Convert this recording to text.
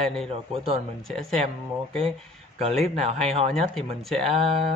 Đi rồi cuối tuần mình sẽ xem một cái clip nào hay ho nhất thì mình sẽ.